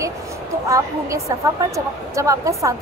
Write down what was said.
तो आप होंगे सफ़ा पर, जब आपका सात।